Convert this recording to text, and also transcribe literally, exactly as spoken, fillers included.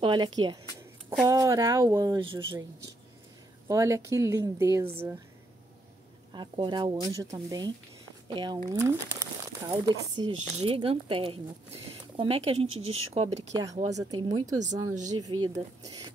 Olha aqui, ó. Coral Anjo, gente. Olha que lindeza. A Coral Anjo também é um caudex gigantérrimo. Como é que a gente descobre que a rosa tem muitos anos de vida?